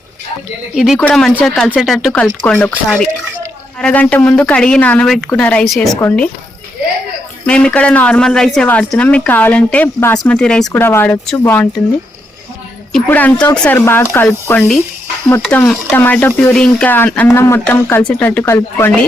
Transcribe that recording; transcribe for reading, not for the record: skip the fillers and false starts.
ఇది కూడా మంచిగా కలిసేటట్టు కలుపుకోండి ఒకసారి. అరగంట ముందు కడిగి నానబెట్టుకున్న రైస్ వేసుకోండి. మేము ఇక్కడ నార్మల్ రైసే వాడుతున్నాం, మీకు కావాలంటే బాస్మతి రైస్ కూడా వాడచ్చు, బాగుంటుంది. ఇప్పుడు అంతా ఒకసారి బాగా కలుపుకోండి. మొత్తం టమాటో ప్యూరీ ఇంకా అన్నం మొత్తం కలిసేటట్టు కలుపుకోండి.